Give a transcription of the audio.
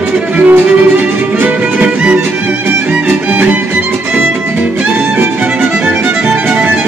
(no speech)